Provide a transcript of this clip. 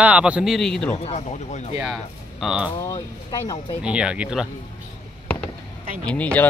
Apa sendiri gitu loh. Iya. Iya, gitulah. Ini jalan.